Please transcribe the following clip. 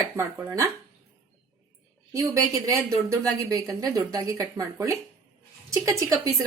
Cut ಮಾಡ್ಕೊಳ್ಳೋಣ. ನೀವು ಬೇಕಿದ್ರೆ ದೊಡ್ಡ ದೊಡ್ಡದಾಗಿ ಬೇಕಂದ್ರೆ ದೊಡ್ಡದಾಗಿ ಕಟ್ ಮಾಡ್ಕೊಳ್ಳಿ. ಚಿಕ್ಕ ಚಿಕ್ಕ ಪೀಸ್.